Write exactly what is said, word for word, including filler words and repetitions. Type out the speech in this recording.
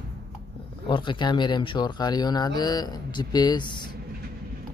Orqa kamera ham shu orqali yonadi, G P S.